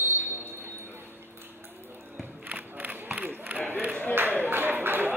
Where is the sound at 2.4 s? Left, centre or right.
Right.